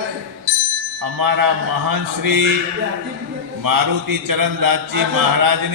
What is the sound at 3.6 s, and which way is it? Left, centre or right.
Mantra, right.